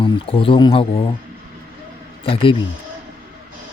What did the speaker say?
고동하고 따개비.